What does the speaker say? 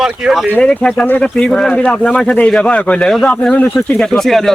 আপনার খেতে আমি একটা ফ্রি করলাম দিলে আপনি আমার সাথে এই ব্যবহার করলেন, ও তো আপনার সত্যি খেতে।